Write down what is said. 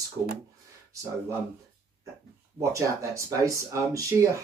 School. So watch out that space. Sheer.